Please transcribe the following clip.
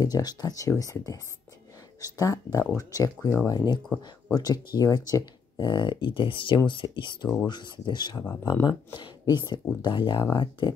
Šta će joj se desiti? Šta da očekuje ovaj neko? Očekivat će i desit će mu se isto ovo što se dešava vama. Vi se udaljavate.